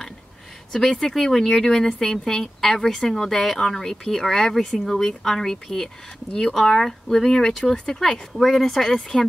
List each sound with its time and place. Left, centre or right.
0.7 s speech: centre
8.0 s speech: centre